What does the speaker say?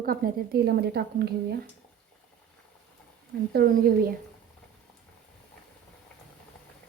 कापण्या त्या तेलामध्ये टाकून घेऊया आणि तळून घेऊया.